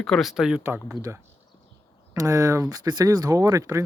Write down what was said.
Використаю, так буде. Спеціаліст говорить, в